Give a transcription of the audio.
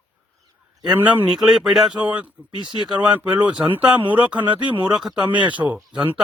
એમનેમ નીકળી પડ્યા છો પીસી કરવા. પેલું જનતા મૂરખ નથી, મૂરખ તમે છો. જનતા.